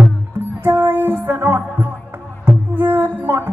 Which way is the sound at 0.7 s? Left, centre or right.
Right.